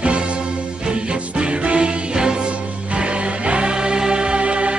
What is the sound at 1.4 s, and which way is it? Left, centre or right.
Music, right.